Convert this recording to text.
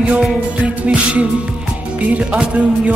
Yol gitmişim, bir adım yol.